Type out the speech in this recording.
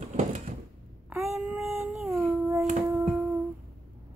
I am in you, you.